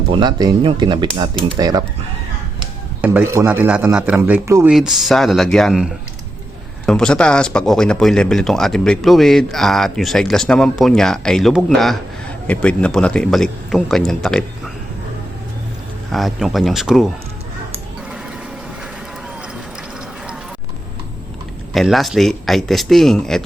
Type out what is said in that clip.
Po natin yung kinabit nating tie wrap. Balik po natin lahat ng natirang brake fluid sa lalagyan. Doon po sa taas, pag okay na po yung level nitong ating brake fluid at yung side glass naman po niya ay lubog na, eh pwede na po natin ibalik itong kanyang takip at yung kanyang screw. And lastly ay testing. Ito.